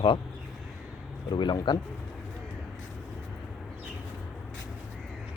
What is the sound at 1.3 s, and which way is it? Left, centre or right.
Speech, left.